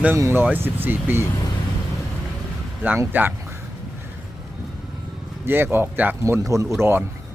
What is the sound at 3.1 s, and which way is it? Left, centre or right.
Speech, right.